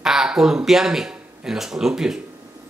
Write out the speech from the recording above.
A columpiarme en los columpios.